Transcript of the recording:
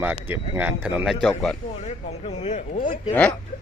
มาเก็บงานถนนให้จบก่อน โอ้เลยของเครื่องมือโอ้ยเจอ ฮะ